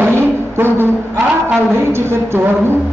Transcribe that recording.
Aí, quando há a lei de retorno,